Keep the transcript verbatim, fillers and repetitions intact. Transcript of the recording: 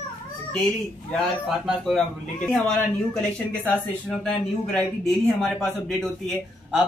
Daily यार फातिमा को आप लेके हमारा न्यू कलेक्शन के साथ सेशन होता है, new variety daily हमारे पास अपडेट होती है। आप।